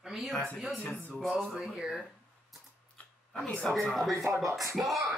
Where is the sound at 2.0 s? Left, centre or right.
Centre.